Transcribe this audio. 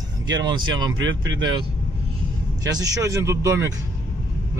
Герман всем вам привет передает. Сейчас еще один тут домик.